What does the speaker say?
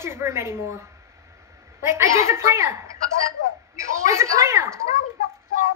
Room anymore. Wait, there's a player. There's a player.